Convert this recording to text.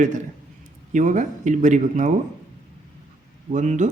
ಹೇಳ್ತಾರೆ. ಇವಾಗ ಇಲ್ಲಿ ಬರಿಬೇಕು ನಾವು ಒಂದು.